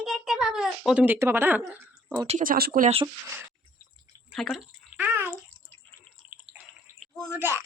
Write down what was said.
দেখতে পাবো। ও, তুমি দেখতে পাবা না? ও ঠিক আছে, আসো, কোলে আসো। হাই করো। হাই।